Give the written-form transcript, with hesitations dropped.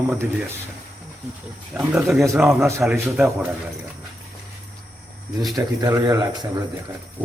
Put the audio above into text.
মোহাম্মদ ইলিয়াস শাহ। আমরা তো গেছিলাম আপনার সালিশতা করার লাগে, আপনার জিনিসটা কিতা লইয়া লাগছে আমরা দেখার।